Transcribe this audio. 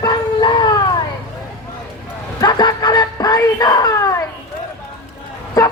বাংলায় রাজাকারের ঠাঁই নাই।